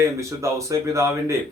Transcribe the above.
വിശുദ്ധ ഔസേപ്പിതാവിന്റെയും.